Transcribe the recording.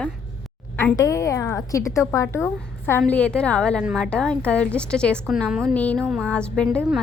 అంటే కిడ్తో పాటు ఫ్యామిలీ అయితే రావాలన్నమాట. ఇంకా రిజిస్టర్ చేసుకున్నాము, నేను, మా హస్బెండ్, మా.